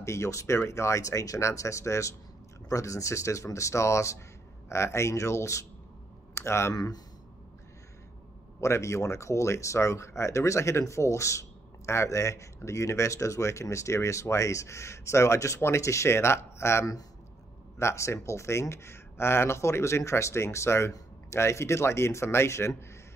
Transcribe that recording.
Be your spirit guides, ancient ancestors, brothers and sisters from the stars, angels, whatever you want to call it. So there is a hidden force out there, and the universe does work in mysterious ways. So I just wanted to share that simple thing, and I thought it was interesting. So if you did like the information,